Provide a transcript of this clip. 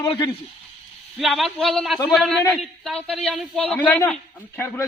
বল খেয়ে নিছি। তুই আবার পোয়ালো না। তোর বল আমি নেই নাই। তাড়াতাড়ি আমি পোয়ালো। আমি যাই না, আমি খেয়ার খুলে।